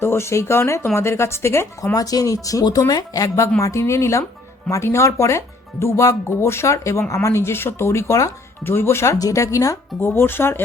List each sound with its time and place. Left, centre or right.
0.0 s speech: left
8.6 s speech: left
9.1 s speech: left
10.0 s speech: left